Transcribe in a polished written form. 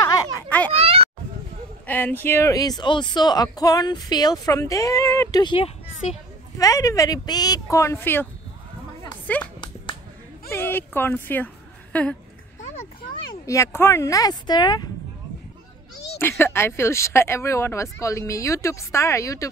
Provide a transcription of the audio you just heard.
And here is also a cornfield from there to here. See, very, very big cornfield. See, big cornfield. Corn. Yeah, corn, nice there. I feel shy. Everyone was calling me YouTube star, YouTube.